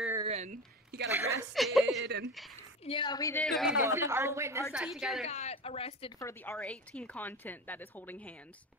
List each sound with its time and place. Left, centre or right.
0.2 s a sound: right
1.1 s speech: centre
1.5 s speech: centre
2.0 s speech: right
2.8 s a woman's voice: centre
3.4 s speech: centre
5.2 s a woman's voice: left; by 8.2 s centre